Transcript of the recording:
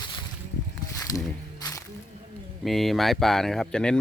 นี่ มีไม้ป่านะครับ จะเน้น